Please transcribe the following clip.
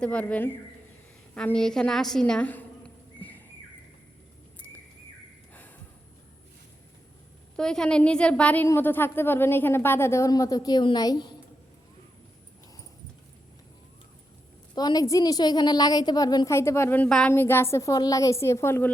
পারবেন। আমি এখানে আসি না। তো এখানে নিজের বাড়ির মতো থাকতে পারবেন, এখানে বাধা দেওয়ার মতো কেউ নাই। তো অনেক জিনিসও এখানে লাগাইতে পারবেন, খাইতে পারবেন। বা আমি গাছে ফল লাগাইছি, এই ফলগুলো।